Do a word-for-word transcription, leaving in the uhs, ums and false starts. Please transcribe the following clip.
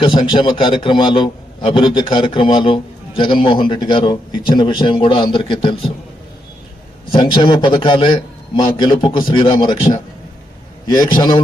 సంక్షేమ కార్యక్రమాలు, అభివృద్ధి కార్యక్రమాలు జగన్మోహన్ రెడ్డి గారు ఇచ్చిన విషయం కూడా అందరికీ తెలుసు. సంక్షేమ పథకాలే మా గెలుపుకు శ్రీరామ రక్ష. ఏ క్షణంలో.